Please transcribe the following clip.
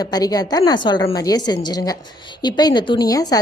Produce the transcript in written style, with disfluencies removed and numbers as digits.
பரிகாரத்தை நான் சொல்கிற மாதிரியே செஞ்சுருங்க. இப்போ இந்த துணியை